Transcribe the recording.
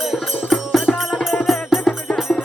జగాల మేలే జగతి.